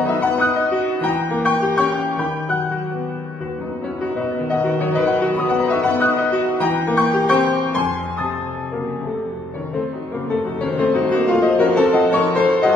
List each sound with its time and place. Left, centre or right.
0.0 s music: left
4.2 s music: left
10.3 s music: left